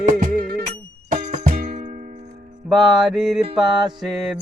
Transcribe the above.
বাড়ির পাশে।